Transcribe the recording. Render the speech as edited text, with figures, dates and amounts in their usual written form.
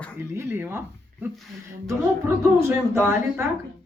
І Лілі, і вам. Тому продовжуємо далі, так?